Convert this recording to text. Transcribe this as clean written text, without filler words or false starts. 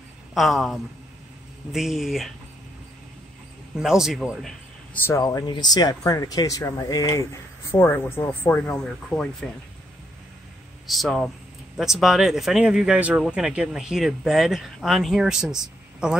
The Melzi board. So, and you can see I printed a case here on my A8 for it with a little 40mm cooling fan. So that's about it. If any of you guys are looking at getting a heated bed on here, since unless